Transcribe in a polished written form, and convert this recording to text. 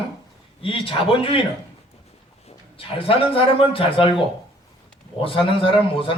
이 자본주의는 잘 사는 사람은 잘 살고 못 사는 사람은 못 사는.